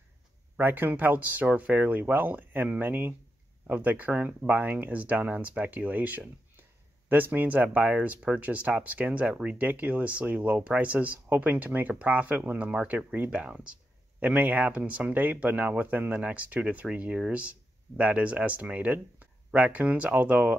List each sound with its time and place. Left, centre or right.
0.6 s speech: right